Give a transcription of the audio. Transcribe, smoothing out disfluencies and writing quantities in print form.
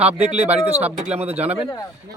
সাপ দেখলে, বাড়িতে সাপ দেখলে আমাদের জানাবেন।